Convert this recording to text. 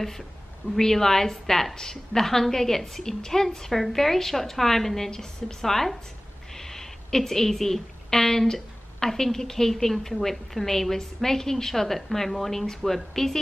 Realize that the hunger gets intense for a very short time and then just subsides. It's easy. And I think a key thing for me was making sure that my mornings were busy.